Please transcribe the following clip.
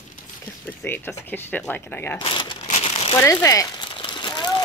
Just receipt, just in case you didn't like it, I guess. What is it?